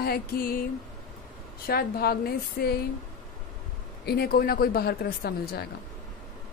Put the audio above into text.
है कि शायद भागने से इन्हें कोई ना कोई बाहर का रास्ता मिल जाएगा।